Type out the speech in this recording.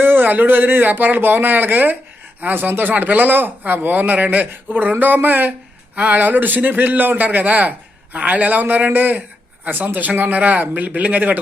అల్లుడు వదిలి వ్యాపారాలు బాగున్నాయి వాళ్ళకి, సంతోషం. వాళ్ళ పిల్లలు బాగున్నారండి. ఇప్పుడు రెండో అమ్మాయి, వాళ్ళ అల్లుడు సినీ ఫీల్డ్లో ఉంటారు కదా, వాళ్ళు ఎలా ఉన్నారండి? సంతోషంగా ఉన్నారా? బిల్డింగ్ అది.